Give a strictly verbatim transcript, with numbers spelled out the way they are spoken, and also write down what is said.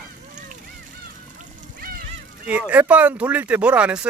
이 햇반 돌릴 때 뭐라 안 했어요?